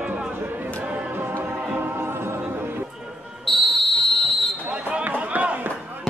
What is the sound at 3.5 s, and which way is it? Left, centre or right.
Basketball bounce, centre.